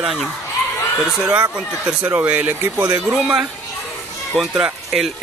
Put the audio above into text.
Año. Tercero A contra tercero B. El equipo de Gruma contra el